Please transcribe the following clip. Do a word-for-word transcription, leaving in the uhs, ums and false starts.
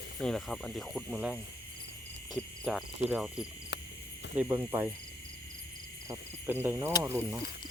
นี่แหละครับ อันที่ขุดมือแรง คลิปจากที่แล้วที่ ได้เบิ่งไป ครับเป็นไดโนรุ่นเนาะ